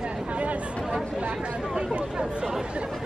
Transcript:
Yes.